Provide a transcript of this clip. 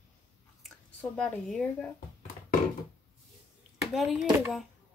So about a year ago. About a year ago.